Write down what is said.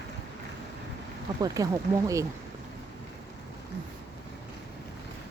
เขาเปิดแค่6 โมงเอง